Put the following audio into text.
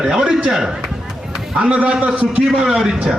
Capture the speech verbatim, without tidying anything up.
ఎవరిచ్చారు? అన్నదాత సుఖీభవ ఎవరిచ్చారు?